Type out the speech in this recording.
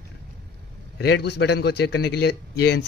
Red push button को check करने के लिए ये।